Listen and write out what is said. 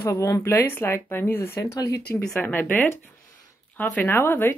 A warm place, like by me the central heating beside my bed. Half an hour, wait.